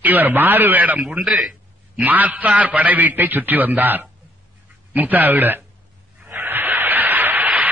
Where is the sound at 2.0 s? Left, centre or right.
Right.